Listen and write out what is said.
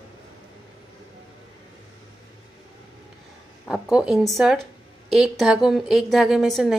आपको इंसर्ट एक धागे में से नहीं।